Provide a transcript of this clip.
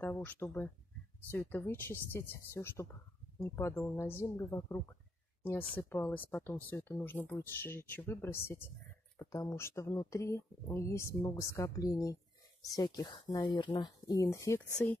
того, чтобы все это вычистить, все, чтобы не падало на землю вокруг, не осыпалось. Потом все это нужно будет сжечь и выбросить, потому что внутри есть много скоплений всяких, наверное, и инфекций.